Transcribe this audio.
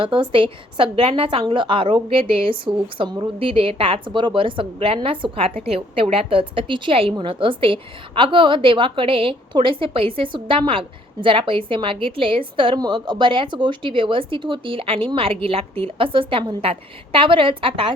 असते, सगळ्यांना चांगलं आरोग्य दे, सुख समृद्धी दे, त्याचबरोबर सगळ्यांना सुखात ठेव. तेवढ्यातच तिची आई म्हणत असते, अगं देवाकडे थोडेसे पैसेसुद्धा माग, जरा पैसे मागितलेस तर मग बऱ्याच गोष्टी व्यवस्थित होतील आणि मार्गी लागतील, असंच त्या म्हणतात. त्यावरच आता.